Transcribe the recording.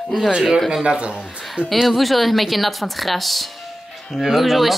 Zo lekker. Naar natte hond. Ja, Woezel is een beetje nat van het gras. Woezel is